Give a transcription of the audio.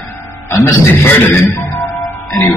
I must defer to him. Anyway.